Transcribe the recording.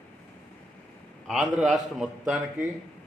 ఆంధ్ర రాష్ట్రం మొత్తానికి.